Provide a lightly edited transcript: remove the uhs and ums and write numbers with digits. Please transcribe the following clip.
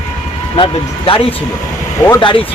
না, দাঁড়িয়ে ছিল, ও দাঁড়িয়ে ছিল।